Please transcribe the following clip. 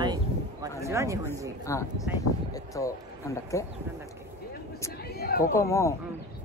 はい、私は日本人。あ、なんだっけ？なんだっけ？ここも。